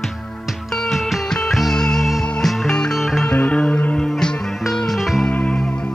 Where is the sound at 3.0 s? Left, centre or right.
Centre.